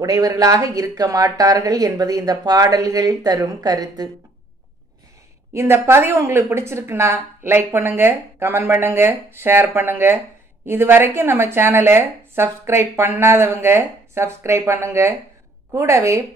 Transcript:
உடையவர்களாக இருக்க மாட்டார்கள் என்பது இந்த பாடல்கள் தரும் கருத்து. இந்த பதிவு உங்களுக்கு பிடிச்சிருக்குன்னா லைக் பண்ணுங்க, கமெண்ட் பண்ணுங்க, ஷேர் பண்ணுங்க. இது வரைக்கும் நம்ம சேனலை சப்ஸ்கிரைப் பண்ணாதவங்க சப்ஸ்கிரைப் பண்ணுங்க. கூடவே